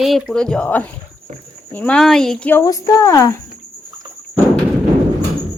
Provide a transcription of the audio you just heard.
এ পুরো জল। ইমা, এ কি অবস্থা!